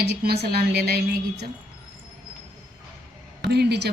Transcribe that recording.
Magic मसाला आणलेला आहे मॅगीचा. भेंडीच्या.